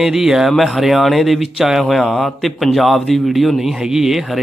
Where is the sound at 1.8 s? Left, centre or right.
Centre.